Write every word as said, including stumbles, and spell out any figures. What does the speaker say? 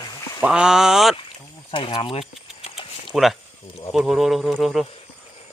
ปาด ใส่งามเลย พูดนะโอ้โหโหโหโหโหโห